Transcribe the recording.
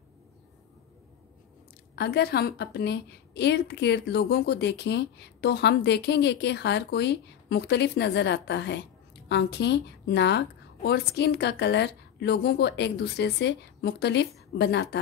अगर हम अपने इर्द गिर्द लोगों को देखें तो हम देखेंगे कि हर कोई मुख्तलिफ नज़र आता है। आँखें, नाक और स्किन का कलर लोगों को एक दूसरे से मुख्तलिफ बनाता।